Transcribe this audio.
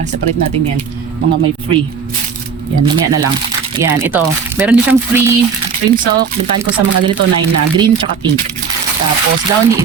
Separate natin yan. Mga may free. Yan, mamaya na lang. Yan, ito. Meron din siyang free cream silk. Bintahan ko sa mga ganito, 9 na green tsaka pink. Tapos, Downy.